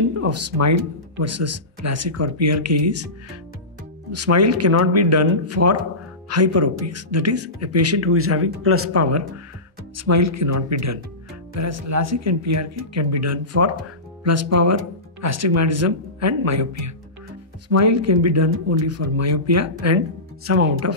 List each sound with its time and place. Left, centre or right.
0.1 s speech: right
4.1 s speech: right
20.4 s speech: right